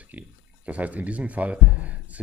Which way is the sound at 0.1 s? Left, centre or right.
Right.